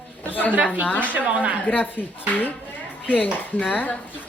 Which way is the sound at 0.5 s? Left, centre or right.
Right.